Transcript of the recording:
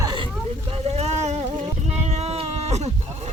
నేను.